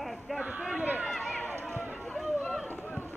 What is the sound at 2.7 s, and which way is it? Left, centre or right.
Run, left.